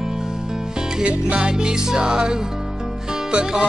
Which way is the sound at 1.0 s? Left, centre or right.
Right.